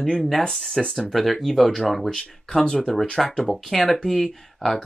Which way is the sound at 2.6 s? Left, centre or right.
Left.